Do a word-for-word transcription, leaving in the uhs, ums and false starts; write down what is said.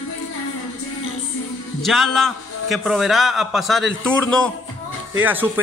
Yala, que proveerá a pasar el turno eh, a su.